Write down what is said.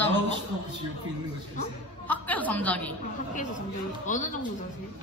하고 싶어 지금 옆에 있는 거 재밌어. 학교에서 잠자기. 학교에서 잠자기. 어느 정도 자세요?